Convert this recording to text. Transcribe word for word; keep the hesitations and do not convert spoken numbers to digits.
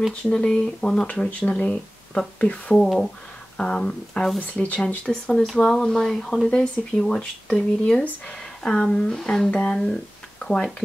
Originally, or not originally, but before, um, I obviously changed this one as well on my holidays, if you watched the videos, um, and then quite